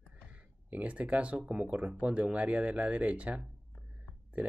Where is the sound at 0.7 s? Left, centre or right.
Right.